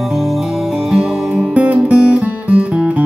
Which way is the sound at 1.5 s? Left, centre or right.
Centre.